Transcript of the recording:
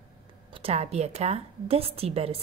قوتابیەکە دەستی بەرز.